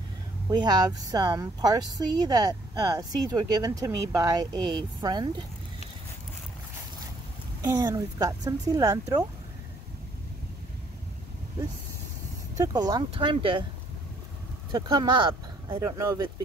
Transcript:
We have some parsley that seeds were given to me by a friend. And we've got some cilantro. This took a long time to come up. I don't know if it's